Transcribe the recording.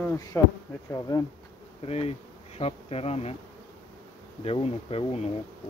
Așa, deci avem 3, 7 rame de 1 pe 1 cu